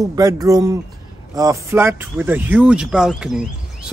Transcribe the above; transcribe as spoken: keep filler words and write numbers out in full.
Bedroom uh, flat with a huge balcony.